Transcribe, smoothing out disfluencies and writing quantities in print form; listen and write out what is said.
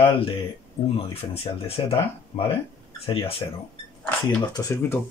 De 1 diferencial de z, ¿vale? Sería 0. Siguiendo este circuito.